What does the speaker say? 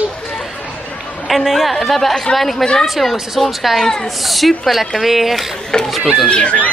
En ja, we hebben echt weinig met wensen, jongens. De zon schijnt, het is super lekker weer. Het speelt aan zin.